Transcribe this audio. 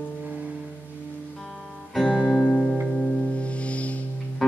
(no speech)